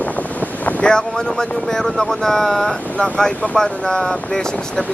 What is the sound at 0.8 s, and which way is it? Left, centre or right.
Speech, centre.